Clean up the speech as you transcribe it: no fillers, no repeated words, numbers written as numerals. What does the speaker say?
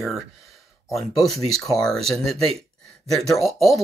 On both of these cars, and they're all the